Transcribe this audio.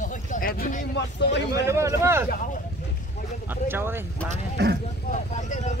អេនេះមកសយមើលមើល អត់ចូលទេបាន។